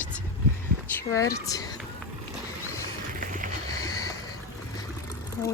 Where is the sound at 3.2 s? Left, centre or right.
Right.